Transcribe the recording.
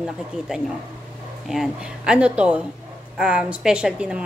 Nakikita nyo. Ayan. Ano to? Specialty ng mga